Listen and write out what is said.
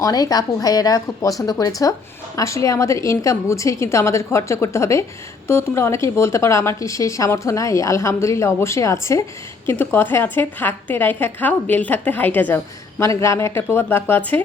অনেক আপু ভাইয়েরা খুব পছন্দ করেছ। আসলে আমাদের ইনকাম বুঝেই কিন্তু আমাদের খরচা করতে হবে। তো তোমরা অনেকেই বলতে পারো আমার কি সেই সামর্থ্য নাই? আলহামদুলিল্লাহ অবশ্যই আছে, কিন্তু কথায় আছে থাকতে রাইখা খাও, বেল থাকতে হাইটা যাও, মানে গ্রামে একটা প্রবাদ বাক্য আছে।